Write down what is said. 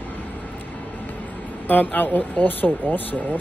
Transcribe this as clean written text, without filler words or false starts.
I also.